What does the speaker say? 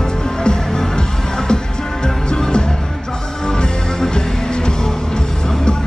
To heaven, got a boogie turned up to 11, dropping on dead on the dance floor. Somebody.